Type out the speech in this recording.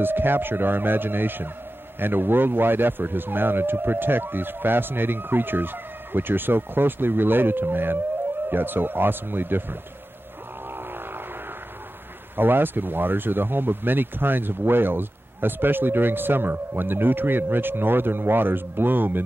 Has captured our imagination, and a worldwide effort has mounted to protect these fascinating creatures which are so closely related to man, yet so awesomely different. Alaskan waters are the home of many kinds of whales, especially during summer when the nutrient-rich northern waters bloom in